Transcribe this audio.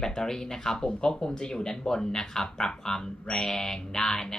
แบตเตอรี่นะครับปุ่มควบคุมจะอยู่ด้านบนนะครับ ปรับความแรงได้นะ